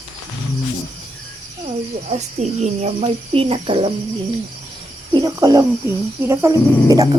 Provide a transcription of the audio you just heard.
Ay, astigin nga may pinakalambing, pinakalambing, pinakalambing, pinakalambing.